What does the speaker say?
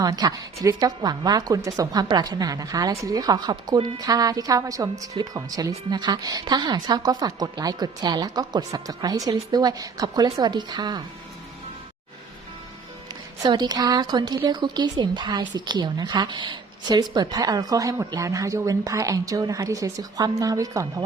อนค่ะชลิสก็หวังว่าคุณจะสมความปรารถนานะคะ และชลิสขอขอบคุณค่ะที่เข้ามาชมคลิปของชลิสนะคะ ถ้าหากชอบก็ฝากกดไลค์กดแชร์และก็กด subscribe ให้ชลิสด้วย ขอบคุณและสวัสดีค่ะ สวัสดีค่ะ คนที่เลือกคุกกี้เสียงทายสีเขียวนะคะชลิสเปิดไพ่ Oracle ให้หมดแล้วนะคะ ยกเว้นไพ่ Angel นะคะ ที่ชลิสจะคว่ำหน้าไว้ก่อนเพราะ